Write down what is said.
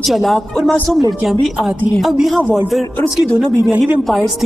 चालाक और मासूम लड़कियां भी आती हैं। अब यहाँ वॉल्टर और उसकी दोनों बीवियां ही वैम्पायर्स थी।